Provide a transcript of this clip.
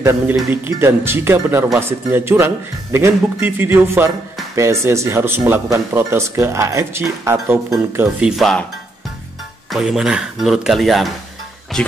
Dan menyelidiki, dan jika benar wasitnya curang dengan bukti video VAR, PSSI harus melakukan protes ke AFC ataupun ke FIFA. Bagaimana menurut kalian? Jika